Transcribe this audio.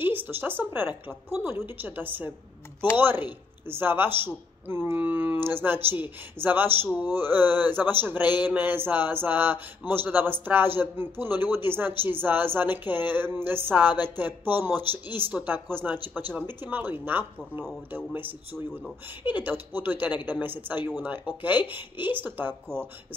Isto, šta sam pre rekla, puno ljudi će da se bori za vašu, znači, za vaše vreme, za možda da vas traže puno ljudi, znači, za neke savete, pomoć, isto tako, znači, pa će vam biti malo i naporno ovde u mesecu junu. Idite, otputujte negde meseca juna, ok? Isto tako,